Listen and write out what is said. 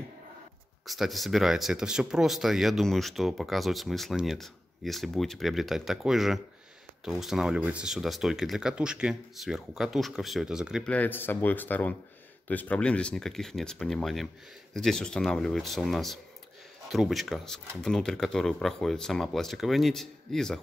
Кстати, собирается это все просто. Я думаю, что показывать смысла нет. Если будете приобретать такой же, то устанавливается сюда стойки для катушки, сверху катушка, все это закрепляется с обоих сторон. То есть проблем здесь никаких нет с пониманием. Здесь устанавливается у нас трубочка, внутрь которой проходит сама пластиковая нить и заходит.